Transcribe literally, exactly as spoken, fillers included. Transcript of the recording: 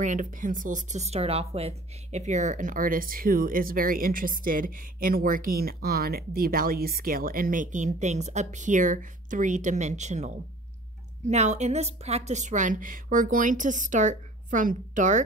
Brand of pencils to start off with if you're an artist who is very interested in working on the value scale and making things appear three-dimensional. Now in this practice run, we're going to start from dark.